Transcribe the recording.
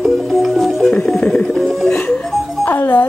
I love.